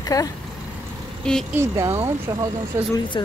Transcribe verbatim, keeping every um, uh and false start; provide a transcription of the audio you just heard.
I idę, przechodzę przez ulicę.